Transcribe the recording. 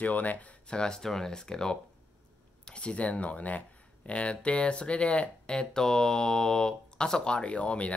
をね、探しとるんですけど、自然のね。で、それで、あそこあるよ、みたいな。